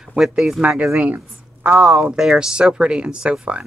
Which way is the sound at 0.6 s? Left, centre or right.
Right.